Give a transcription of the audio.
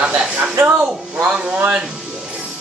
Not that time. No! Wrong one!